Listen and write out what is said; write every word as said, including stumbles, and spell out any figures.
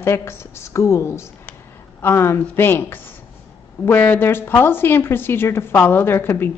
Ethics, schools, um, banks. Where there's policy and procedure to follow, there could be